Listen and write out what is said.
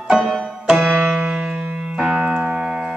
(no speech)